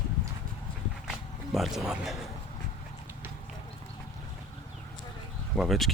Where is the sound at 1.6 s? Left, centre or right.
Centre.